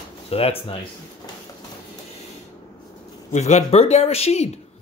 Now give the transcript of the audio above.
So that's nice. We've got Beurre d'Arachide.